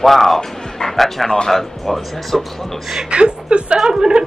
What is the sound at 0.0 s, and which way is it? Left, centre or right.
Speech, centre.